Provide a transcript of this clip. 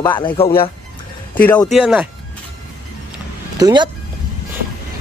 Bạn hay không nhá. Thì đầu tiên này, thứ nhất.